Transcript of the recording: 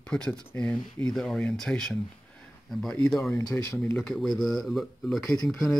Put it in either orientation. And by either orientation, I mean look at where the locating pin